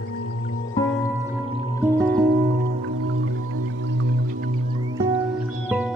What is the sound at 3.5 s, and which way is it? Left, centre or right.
Music, right.